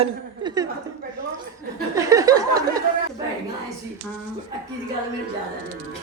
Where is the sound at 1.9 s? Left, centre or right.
Centre.